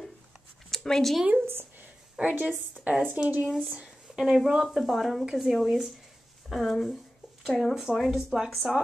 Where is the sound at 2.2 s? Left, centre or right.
Right.